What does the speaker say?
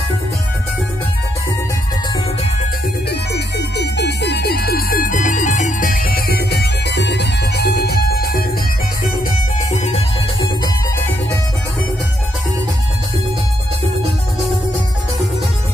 (no speech)